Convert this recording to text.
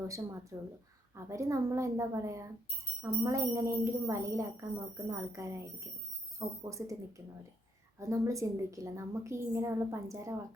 മാത്രമേ ഉള്ളൂ. അവർ നമ്മളെ എന്താ പറയുക, നമ്മളെ എങ്ങനെയെങ്കിലും വലയിലാക്കാൻ നോക്കുന്ന ആൾക്കാരായിരിക്കും ഓപ്പോസിറ്റ് നിൽക്കുന്നവർ. അത് നമ്മൾ ചിന്തിക്കില്ല. നമുക്ക് ഈ ഇങ്ങനെയുള്ള പഞ്ചാര വാക്കുകൾ.